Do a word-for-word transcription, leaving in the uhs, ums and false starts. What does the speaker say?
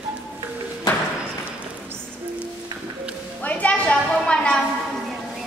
Waita zvako mwanangu.